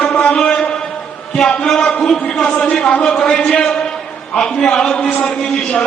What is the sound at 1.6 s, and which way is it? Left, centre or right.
Speech, centre.